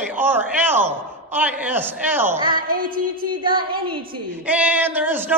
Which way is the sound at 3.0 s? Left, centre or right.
Right.